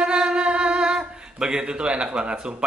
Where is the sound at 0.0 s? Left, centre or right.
Right.